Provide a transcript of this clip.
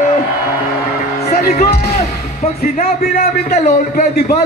Sa likod! Pag sinabi namin talon, pwede ba?